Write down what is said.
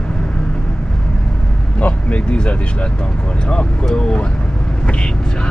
Na, még dízelt is lehet tankolni. Akkor jó van.